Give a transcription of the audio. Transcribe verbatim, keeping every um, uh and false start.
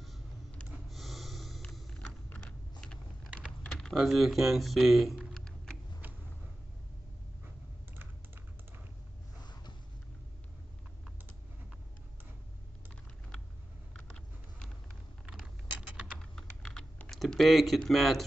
As you can see, the baked material.